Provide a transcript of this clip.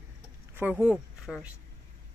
For who first?